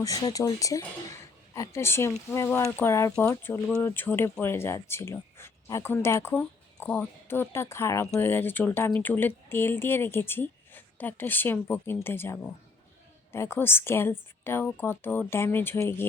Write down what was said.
সমস্যা চলছে। একটা শ্যাম্পু ব্যবহার করার পর চুলগুলো ঝরে পড়ে যাচ্ছিল। এখন দেখো কতটা খারাপ হয়ে গেছে চুলটা। আমি চুলে তেল দিয়ে রেখেছি, তো একটা শ্যাম্পু কিনতে যাব। দেখো স্ক্যাল্পটাও কত ড্যামেজ হয়ে গিয়ে।